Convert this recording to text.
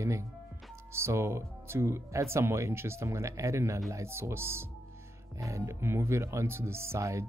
So to add some more interest, I'm going to add in a light source and move it onto the side.